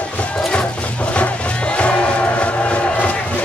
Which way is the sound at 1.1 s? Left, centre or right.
Left.